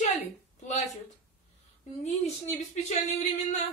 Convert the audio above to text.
Печали плачут. В нынешние беспечальные времена.